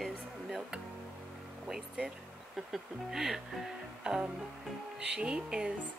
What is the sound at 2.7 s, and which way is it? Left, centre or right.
Speech, centre.